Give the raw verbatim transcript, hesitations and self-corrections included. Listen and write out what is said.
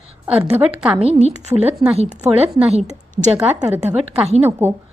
अर्धवट कामे नीट फुलत नाहीत, फळत नाहीत. जगात अर्धवट काही नको.